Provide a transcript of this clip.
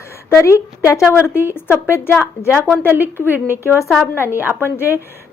तरी त्याच्यावरती सफेद ज्या ज्या कोणत्या लिक्विडने किंवा साबणाने आपण जे